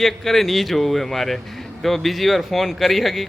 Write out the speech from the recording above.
React કરે ને એ જોવું હે મારે. તો બીજી વાર ફોન કરી હકી.